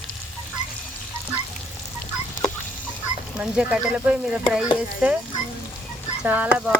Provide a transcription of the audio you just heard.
మంచిగా కట్టెల పొయ్యి మీద ఫ్రై చేస్తే చాలా బాగుంటుంది.